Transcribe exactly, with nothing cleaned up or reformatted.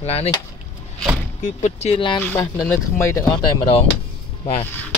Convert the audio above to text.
ឡាននេះគឺពិតជាឡានបាទនៅថ្មីទាំងអស់តែម្ដងបាទ។